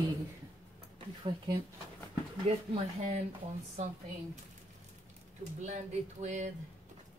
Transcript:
If I can get my hand on something to blend it with.